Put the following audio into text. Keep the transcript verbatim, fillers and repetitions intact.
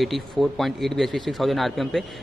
Eighty four point eight B H P six thousand R P M पे।